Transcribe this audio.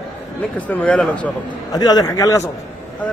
Nin kasta magaalo laga soo qabtay. Adiga adeer, xaggee laga soo qabtay?